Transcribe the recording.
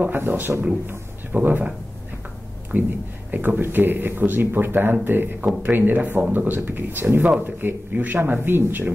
Addosso al gruppo, c'è poco da fare. Ecco. Quindi ecco perché è così importante comprendere a fondo cosa è pigrizia. Ogni volta che riusciamo a vincere